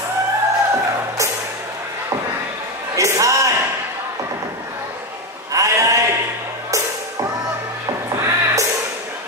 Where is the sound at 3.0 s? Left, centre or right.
Right.